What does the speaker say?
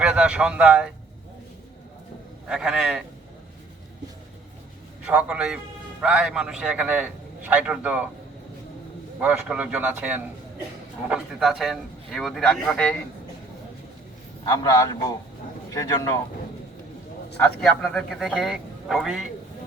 ভেজা সন্ধ্যায় এখানে সকলেই প্রায় মানুষই এখানে 60 বয়স্ক লোকজন আছেন, উপস্থিত আছেন। এই অধীর আগ্রহে আমরা আসব, সেজন্য আজকে আপনাদেরকে দেখে খুবই।